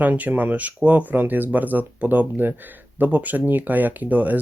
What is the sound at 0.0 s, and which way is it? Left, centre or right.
Speech, right.